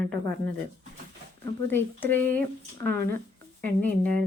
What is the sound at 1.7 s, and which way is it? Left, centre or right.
Speech, centre.